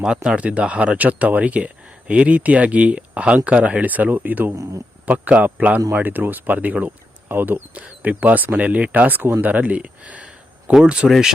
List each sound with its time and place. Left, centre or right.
0.3 s speech: right
7.7 s speech: right
11.0 s speech: centre